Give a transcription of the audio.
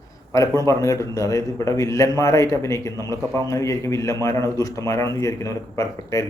പലപ്പോഴും പറഞ്ഞു കേട്ടിട്ടുണ്ട്. അതായത് ഇവിടെ വില്ലന്മാരായിട്ട് അഭിനയിക്കുന്നു. നമ്മളൊക്കെ അപ്പോൾ അങ്ങനെ വിചാരിക്കും വില്ലന്മാരാണ് ദുഷ്ടന്മാരാണെന്ന് വിചാരിക്കുന്നവരൊക്കെ പെർഫെക്റ്റ് ആയിരിക്കും.